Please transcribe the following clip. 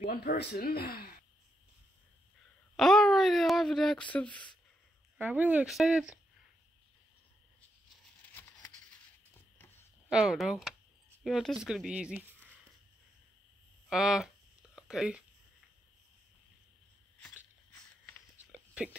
One person. Alright, Ivanex, I'm really excited. Oh no. You know, this is gonna be easy. Okay. Pick